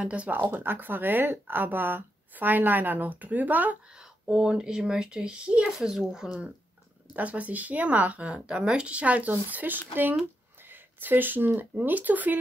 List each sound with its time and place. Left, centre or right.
0.0 s speech: right
3.9 s speech: centre
7.2 s speech: right
8.3 s speech: centre; by 12.4 s right